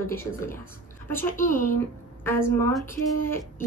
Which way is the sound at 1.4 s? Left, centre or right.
Left.